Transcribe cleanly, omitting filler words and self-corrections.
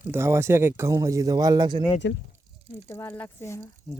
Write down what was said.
તો આવા છે કંઈક ઘઉં, હજી તો વાર લાગશે નહીં ચલ? એ તો વાર લાગશે, હા.